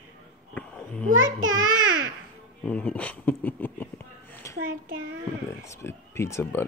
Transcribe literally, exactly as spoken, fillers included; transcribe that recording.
What that? What that? It's pizza butter.